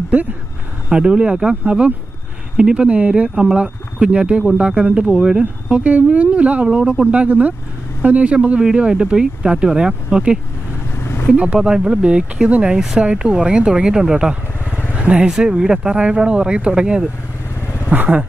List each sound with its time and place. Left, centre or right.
0.8 s speech: centre
5.4 s speech: right
11.0 s vehicle: left
11.3 s speech: right
12.7 s speech: centre
13.0 s speech: right
15.0 s vehicle: right
15.2 s speech: centre
17.8 s vehicle: right